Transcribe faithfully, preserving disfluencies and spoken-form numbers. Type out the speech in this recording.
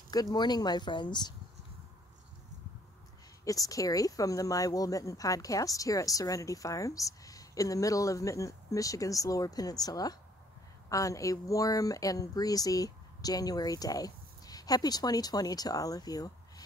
Good morning, my friends. It's Carrie from the My Wool Mitten podcast here at Serenity Farms in the middle of Mitten, Michigan's Lower Peninsula on a warm and breezy January day. Happy twenty twenty to all of you.